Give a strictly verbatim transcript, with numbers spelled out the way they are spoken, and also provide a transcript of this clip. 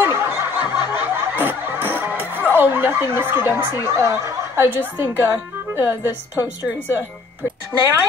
Oh, nothing, Mister Dempsey. Uh, I just think, uh, uh this poster is, uh, pretty. May I?